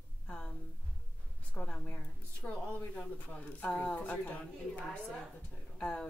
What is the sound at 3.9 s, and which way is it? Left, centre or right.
Speech, left.